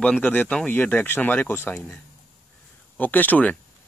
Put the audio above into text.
बंद कर देता हूँ, ये डायरेक्शन हमारे कोसाइन है। Okay student.